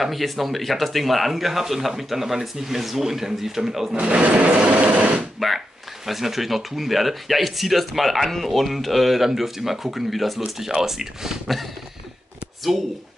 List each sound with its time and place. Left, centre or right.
0.0 s speech: centre
4.0 s sewing machine: right
5.4 s speech: centre